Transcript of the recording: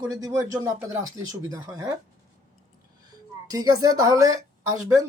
করে দিব, এর জন্য আপনাদের আসলেই সুবিধা হয়। হ্যাঁ ঠিক আছে, তাহলে আসবেন।